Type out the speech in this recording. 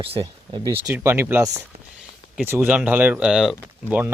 বৃষ্টির পানি প্লাস কিছু উজান ঢালের বন্যা।